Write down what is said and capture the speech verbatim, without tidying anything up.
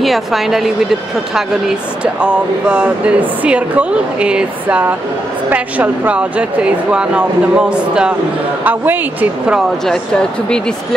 Here finally with the protagonist of uh, the Circle. It's a special project, it's one of the most uh, awaited projects uh, to be displayed.